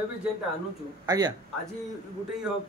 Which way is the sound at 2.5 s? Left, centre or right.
Centre.